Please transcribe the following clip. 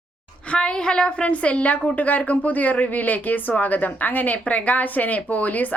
Hi hello friends, എല്ലാ കൂട്ടുകാർക്കും പുതിയ റിവ്യൂയിലേക്ക് സ്വാഗതം. അങ്ങനെ പ്രകാശനെ പോലീസ്